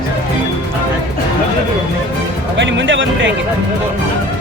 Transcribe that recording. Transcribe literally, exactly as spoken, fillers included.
ಬನ್ನಿ, ಮುಂದೆ ಬಂದ್ಬಿಡಿ ಹಂಗೆ.